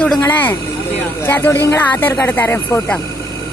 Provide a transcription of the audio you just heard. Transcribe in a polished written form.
விடுங்களேன், சேர்த்து விடுறீங்களா? ஆதார் கார்டு தரேன், போட்டோ.